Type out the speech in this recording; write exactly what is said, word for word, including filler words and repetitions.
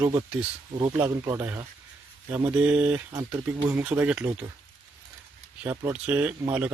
Zero बत्तीस रोप लागून plot आहे हा. यामध्ये आंतरपीक भुईमुगसुद्धा घेतलं होतं. ह्या प्लॉटचे मालक.